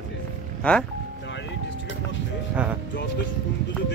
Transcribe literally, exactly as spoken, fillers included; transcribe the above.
হ্যাঁ হ্যাঁ। যত সৌন্দর্য।